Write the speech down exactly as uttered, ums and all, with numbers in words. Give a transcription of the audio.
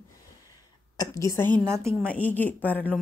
At gisahin nating maigi para